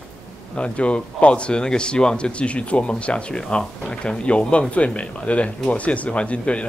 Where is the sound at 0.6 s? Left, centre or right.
Left.